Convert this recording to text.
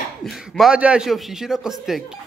ما جاي أشوف شيء، شنو قصتك؟